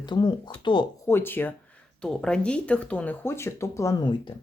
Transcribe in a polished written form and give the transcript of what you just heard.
Тому хто хоче, то радійте, хто не хоче, то плануйте.